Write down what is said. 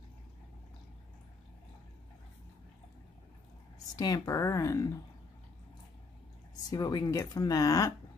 stamper and see what we can get from that.